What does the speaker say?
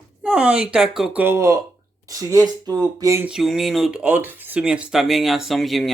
No i tak około 35 minut od w sumie wstawienia są ziemniaki.